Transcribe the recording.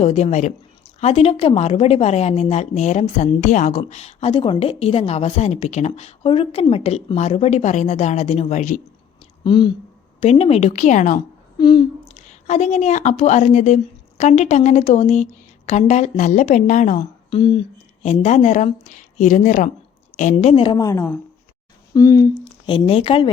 ചോദ്യം വരും. അതിനൊക്കെ മറുപടി പറയാൻ നിന്നാൽ നേരം സന്ധ്യയാകും. അതുകൊണ്ട് ഇതങ്ങ് അവസാനിപ്പിക്കണം. ഒഴുക്കൻ മട്ടിൽ മറുപടി പറയുന്നതാണതിനു വഴി. പെണ്ണ് മിടുക്കിയാണോ? അതെങ്ങനെയാ അപ്പു അറിഞ്ഞത്? കണ്ടിട്ടങ്ങനെ തോന്നി. കണ്ടാൽ നല്ല പെണ്ണാണോ? എന്താ നിറം? ഇരുനിറം. എന്റെ നിറമാണോ? എന്നേക്കാൾ.